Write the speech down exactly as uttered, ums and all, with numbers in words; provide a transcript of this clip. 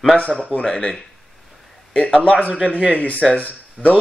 مَا سَبَقُونَ إِلَيْهِ. Allah Azza wa Jal here, He says, those